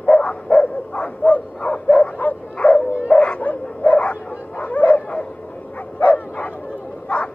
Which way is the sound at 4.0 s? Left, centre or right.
Left.